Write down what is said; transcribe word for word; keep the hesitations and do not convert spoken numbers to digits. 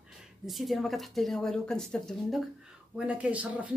نسيتينا ما كتحطي لنا والو، كنستافدوا منك وأنا كيشرفني.